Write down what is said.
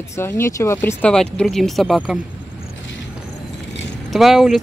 Нечего приставать к другим собакам. Твоя улица.